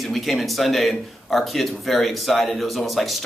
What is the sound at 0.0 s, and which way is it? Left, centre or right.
A man's voice, centre.